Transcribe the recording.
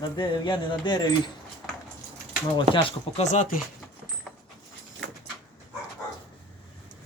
Я не на дереві. Мало тяжко показати.